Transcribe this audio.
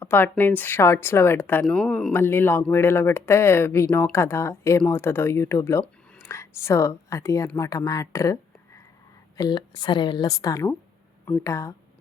ఆ పార్ట్ నేను షార్ట్స్లో పెడతాను. మళ్ళీ లాంగ్ వీడియోలో పెడితే వినో కదా ఏమవుతుందో యూట్యూబ్లో. సో అది అనమాట మ్యాటర్. సరే వెళ్ళొస్తాను, ఉంటా.